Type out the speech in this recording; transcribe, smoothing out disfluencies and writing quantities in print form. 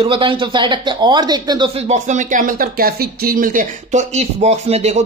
जरूर बताना। चलो साइड रखते हैं और देखते हैं दोस्तों इस बॉक्स में क्या मिलता है और कैसी चीज मिलती है। तो इस बॉक्स में देखो।